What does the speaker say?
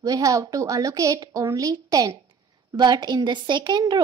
we have to allocate only 10. But in the second row,